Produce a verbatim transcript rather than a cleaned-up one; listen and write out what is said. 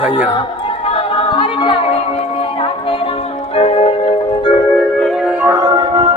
અહીંયા.